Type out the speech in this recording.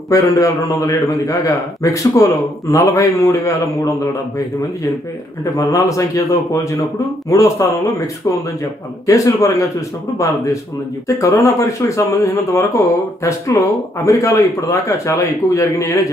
32,207 మంది కాగా మెక్సికోలో 43,375 మంది చనిపోయారు. అంటే మరణాల సంఖ్యతో పోల్చినప్పుడు మూడో స్థానంలో మెక్సికో ఉందని చెప్పాలి. కేసుల పరంగా చూసినప్పుడు భారతదేశం ఉందని చెప్తే, కరోనా పరీక్షలకు సంబంధించినంత వరకు టెస్టులు అమెరికాలో ఇప్పటిదాకా చాలా ఎక్కువ జరిగినాయనే.